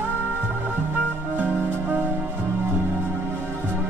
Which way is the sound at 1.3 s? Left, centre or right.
Right.